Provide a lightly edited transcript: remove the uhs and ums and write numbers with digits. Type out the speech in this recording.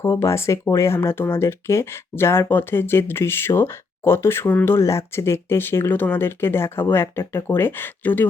বাসে করে আমরা তোমাদেরকে যাওয়ার পথে যে দৃশ্য কত সুন্দর লাগছে দেখতে, সেগুলো তোমাদেরকে দেখাবো একটা একটা করে। যদি।